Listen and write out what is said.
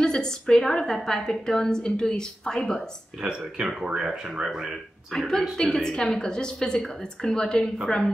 As it's sprayed out of that pipe, it turns into these fibers. It has a chemical reaction right when it's I don't think it's chemical, just physical. It's converting from